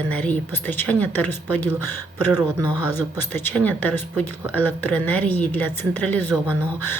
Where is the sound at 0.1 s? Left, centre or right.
Centre.